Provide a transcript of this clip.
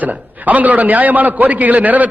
அவங்களோட நியாயமான கோரிக்கைகளை நிறைவேற்ற.